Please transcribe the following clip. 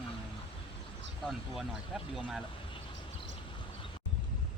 ซ่อนตัวหน่อยแป๊บเดียวมาแล้ว